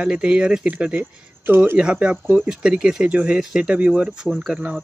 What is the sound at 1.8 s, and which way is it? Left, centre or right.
Speech, centre.